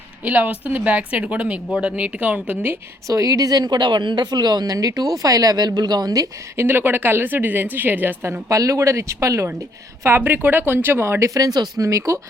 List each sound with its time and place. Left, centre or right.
0.3 s speech: right
3.1 s a woman's voice: right
6.6 s speech: right
8.4 s speech: right
10.0 s speech: right
11.3 s speech: right